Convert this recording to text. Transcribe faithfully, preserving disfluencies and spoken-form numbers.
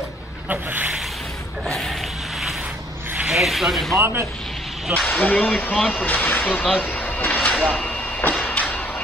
Hey, so did Monmouth? We're the only conference that still does it. Yeah.